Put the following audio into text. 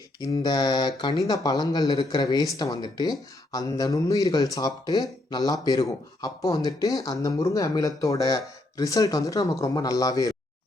இந்த கனிந்த பழங்கள் இருக்கிற வேஸ்ட்டை வந்துட்டு அந்த நுண்ணுயிர்கள் சாப்பிட்டு நல்லா பெருகும். அப்போ வந்துட்டு அந்த முருங்கை அமிலத்தோட ரிசல்ட் வந்துட்டு நமக்கு ரொம்ப நல்லாவே இருக்கும்.